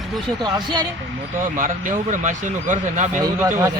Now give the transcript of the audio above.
દોષો તો આવશે અરે. હું તો મારે જ બેહવું પડે, માસીનું ઘર છે, ના બેહવું તો કેવું થાય?